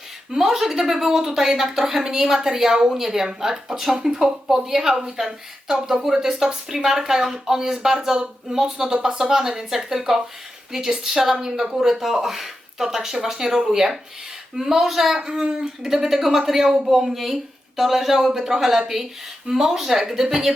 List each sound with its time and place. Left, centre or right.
0.3 s a woman's voice: centre